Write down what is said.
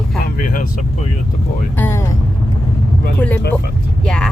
Han vi hälsade på i Göteborg. เออ Väl คุณเลมโบ träffat. อย่า.